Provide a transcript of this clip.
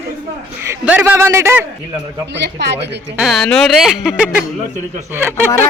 ಬರ್ರಿ ಬಾ ಬಂದಿಟ. ಇಲ್ಲ ಅಂದ್ರೆ ಗಪ್ಪ. ಹಾ, ನೋಡ್ರಿ. ಎಲ್ಲ ತಲೆ ಕೆಡ್ಸ್ಕೊಳ್ಳೋದು.